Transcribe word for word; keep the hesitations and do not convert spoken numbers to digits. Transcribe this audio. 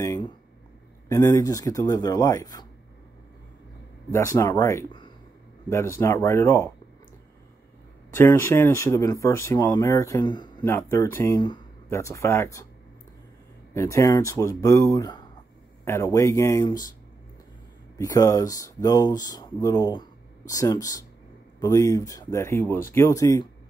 And then they just get to live their life. That's not right. That is not right at all. Terrence Shannon should have been first team All-American, not third team. That's a fact. And Terrence was booed at away games because those little simps believed that he was guilty.